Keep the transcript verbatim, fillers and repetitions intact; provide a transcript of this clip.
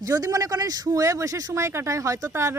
যদি মনে করেন শুয়ে বসে সময় কাটায়, হয়তো তার।